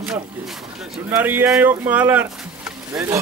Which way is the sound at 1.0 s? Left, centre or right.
Centre.